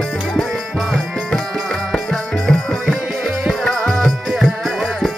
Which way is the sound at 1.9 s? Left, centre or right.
Centre.